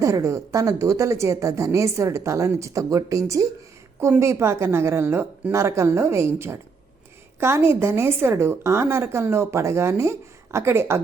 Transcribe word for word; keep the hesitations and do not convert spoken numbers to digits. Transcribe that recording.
ధరుడు తన దూతల చేత ధనేశ్వరుడి తలను చితగొట్టించి కుంభీపాక నగరంలో నరకంలో వేయించాడు. కానీ ధనేశ్వరుడు ఆ నరకంలో పడగానే అక్కడి.